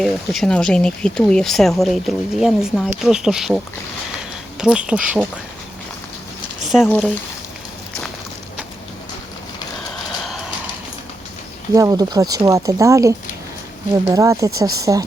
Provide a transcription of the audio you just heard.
Хоч вона вже й не квітує, все горить, друзі. Я не знаю, просто шок. Просто шок. Все горить. Я буду працювати далі, вибирати це все.